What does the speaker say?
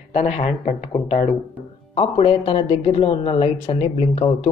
తన హ్యాండ్ పట్టుకుంటాడు. అప్పుడే తన దగ్గరలో ఉన్న లైట్స్ అన్నీ బ్లింక్ అవుతూ.